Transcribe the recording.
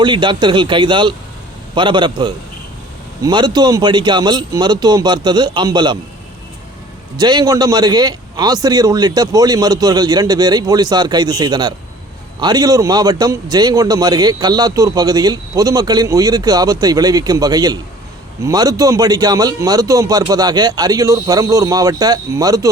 போலி டாக்டர்கள் கைதால் பரபரப்பு. மருத்துவம் படிக்காமல் மருத்துவம் பார்த்தது அம்பலம். ஜெயங்கொண்டம் அருகே ஆசிரியர் உள்ளிட்ட போலி மருத்துவர்கள் 2 பேரை போலீசார் கைது செய்தனர். அரியலூர் மாவட்டம் ஜெயங்கொண்டம் அருகே கல்லாத்தூர் பகுதியில் பொதுமக்களின் உயிருக்கு ஆபத்தை விளைவிக்கும் வகையில் மருத்துவம் படிக்காமல் மருத்துவம் பார்ப்பதாக அரியலூர் பெரம்பலூர் மாவட்ட மருத்துவ